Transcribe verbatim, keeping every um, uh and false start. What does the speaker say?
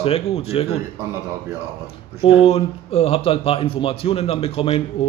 Sehr gut, sehr gut. Anderthalb Jahre. Und äh, habt da ein paar Informationen dann bekommen.